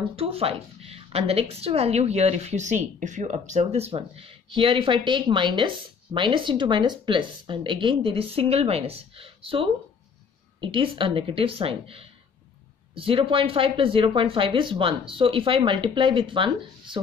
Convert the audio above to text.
25. And the next value here, if you see, if you observe this one, here if I take minus, minus into minus plus, and again there is single minus, so it is a negative sign. 0.5 plus 0.5 is 1. So if I multiply with 1, so